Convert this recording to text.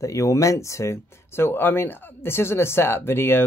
that you're meant to. So, I mean, this isn't a setup video.